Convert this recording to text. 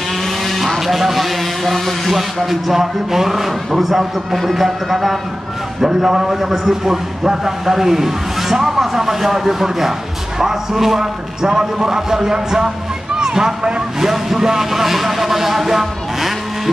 Ada nama yang sekarang mencuat dari Jawa Timur, berusaha untuk memberikan tekanan dari lawan-lawannya meskipun datang dari sama-sama Jawa Timurnya. Pasuruan Jawa Timur Akar Yansa, stuntman yang juga pernah berada pada ajang.